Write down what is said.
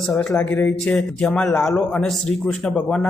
સરસ લાગી રહી છે, જેમાં લાલો અને શ્રી કૃષ્ણ ભગવાનના.